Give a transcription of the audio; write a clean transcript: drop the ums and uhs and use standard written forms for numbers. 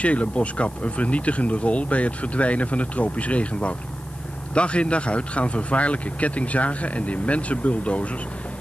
Boskap een vernietigende rol bij het verdwijnen van het tropisch regenwoud. Dag in dag uit gaan vervaarlijke kettingzagen en immense bulldozers.